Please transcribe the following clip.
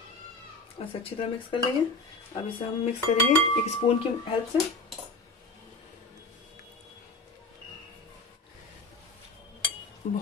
और अच्छी तरह मिक्स कर लेंगे। अब इसे हम मिक्स करेंगे एक स्पून की हेल्प से।